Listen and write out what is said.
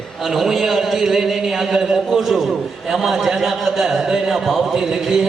અને હું એ અરજી લઈને એની આગળ મૂકું છું. એમાં જેના કદાચ હૃદયના ભાવથી લખી.